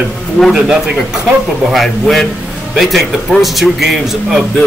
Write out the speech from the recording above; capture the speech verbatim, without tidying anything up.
Four to nothing, a come from behind win. They take the first two games of this.